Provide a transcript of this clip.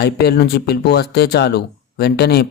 IPL నుంచి పిలుపు వస్తే చాలు వెంటనే.